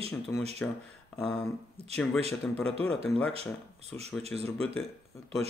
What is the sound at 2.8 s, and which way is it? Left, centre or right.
Speech, centre.